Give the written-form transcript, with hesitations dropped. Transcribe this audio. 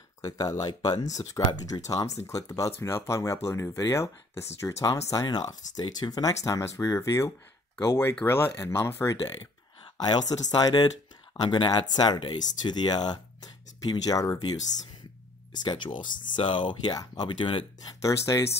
Click that like button, subscribe to Drew Thomas, and click the bell to be notified when we upload a new video. This is Drew Thomas signing off. Stay tuned for next time as we review Go Away Gorilla and Mama for a Day. I also decided I'm going to add Saturdays to the PMJ Auto Reviews schedules. So yeah, I'll be doing it Thursdays.